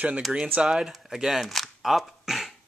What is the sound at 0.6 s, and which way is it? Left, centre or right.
Speech, centre.